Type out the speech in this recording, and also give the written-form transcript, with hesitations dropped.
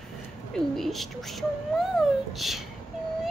I missed you so much.